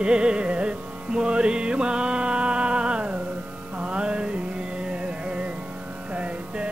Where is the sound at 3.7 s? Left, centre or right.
Right.